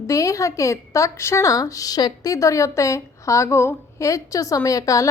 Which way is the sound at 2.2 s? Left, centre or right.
Left.